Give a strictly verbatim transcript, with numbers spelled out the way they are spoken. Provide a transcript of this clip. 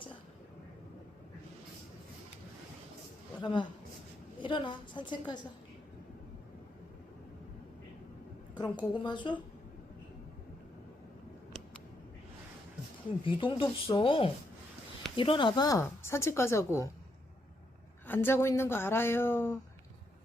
자, 보람아, 일어나. 산책 가자. 그럼 고구마 줘? 미동도 없어. 일어나봐. 산책 가자고. 안 자고 있는 거 알아요.